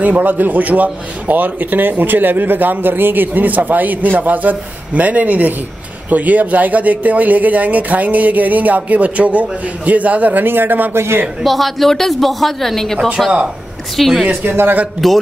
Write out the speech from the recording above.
बड़ा दिल खुश हुआ और इतने ऊंचे लेवल पे काम कर रही हैं कि इतनी सफाई, इतनी नफासत मैंने नहीं देखी। तो ये अब जायका देखते हैं भाई, लेके जाएंगे, खाएंगे। ये कह रही हैं कि आपके बच्चों को ये ज़्यादा रनिंग आइटम आपका ये है। बहुत लोटस बहुत रनिंग है, बहुत। अच्छा, तो ये इसके अंदर अगर 2